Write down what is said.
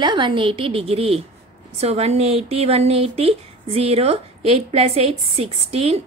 180 degree. So 180, 180, 0, 8 plus 8 16.